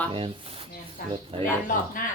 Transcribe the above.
แม่น แม่นจ้ะ รถไถ แล่นรอบหน้า